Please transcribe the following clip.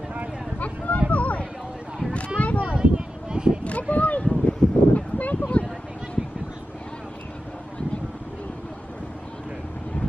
That's my boy. That's my boy. My boy. That's my boy.